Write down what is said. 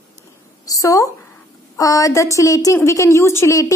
So the chelating, we can use chelating.